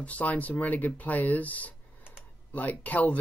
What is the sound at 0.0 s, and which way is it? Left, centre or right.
Speech, left.